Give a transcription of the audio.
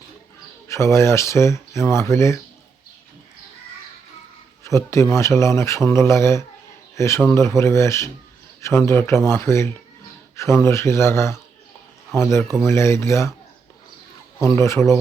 সবাই আসছে এই মাহফিলে। সত্যি মাশাআল্লাহ অনেক সুন্দর লাগে এই সুন্দর পরিবেশ, সুন্দর একটা মাহফিল, সুন্দর একটি জায়গা আমাদের কুমিল্লা ঈদগাহ। 15-16।